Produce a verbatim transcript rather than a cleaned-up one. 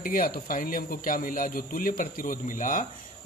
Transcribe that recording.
गया। तो फाइनली हमको क्या मिला, जो तुल्य प्रतिरोध मिला।